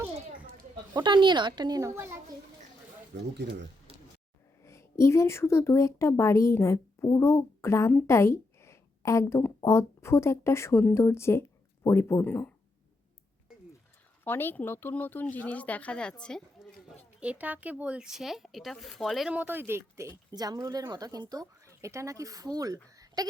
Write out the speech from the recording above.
ওটা নিয়ে নাও, একটা নিয়ে নাও। ইভেন শুধু দু একটা বাড়িই নয়, পুরো গ্রামটাই একদম অদ্ভুত একটা সৌন্দর্যে পরিপূর্ণ। অনেক নতুন নতুন জিনিস দেখা যাচ্ছে। এটাকে বলছে, এটা ফলের মতোই দেখতে, জামরুলের মতো, কিন্তু এটা নাকি ফুল। এটা কি?